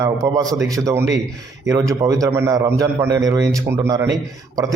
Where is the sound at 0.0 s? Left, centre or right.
Centre.